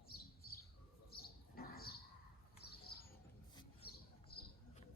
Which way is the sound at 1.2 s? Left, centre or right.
Left.